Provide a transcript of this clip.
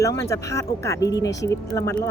แล้วมันจะพลาดโอกาสดีๆในชีวิตระมัดระวัง